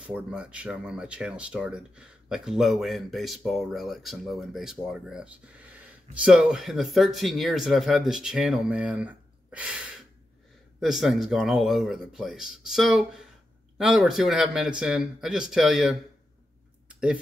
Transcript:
Afford much when my channel started, like low-end baseball relics and low-end baseball autographs. So in the 13 years that I've had this channel, man, this thing's gone all over the place. So now that we're 2.5 minutes in, I just tell you, if